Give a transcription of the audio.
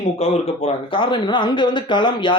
திமுகவும் இருக்க போறாங்க. காரணம் என்னன்னா அங்க வந்து களம் யார்?